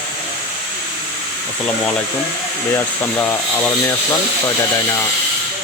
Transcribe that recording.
আসসালামু আলাইকুম ভিউয়ার্স, আমরা আবার নিয়ে আসলাম 6টা ডাইনা।